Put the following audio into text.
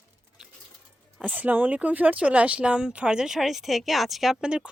আসসালামু আলাইকুম স্যার, চলে আসলাম ফারজান শাড়িজ থেকে। আজকে আপনাদের।